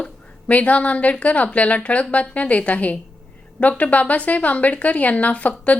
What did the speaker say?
मेधा नांदेडकर आपल्याला ठळक बातम्या देत आहे. डॉक्टर बाबासाहेब आंबेडकर यांना फक्त.